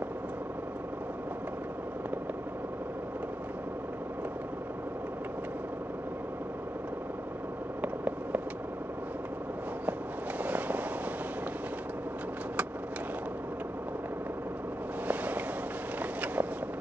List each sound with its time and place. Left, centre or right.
7.8 s vehicle: right
10.4 s vehicle: right
15.0 s a sound: right
16.0 s vehicle: right